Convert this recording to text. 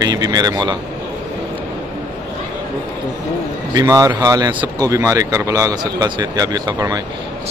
कहीं भी मेरे मौला बीमार हाल हैं, सबको बीमार करबला का सदका सेहतयाबी अता फरमाए।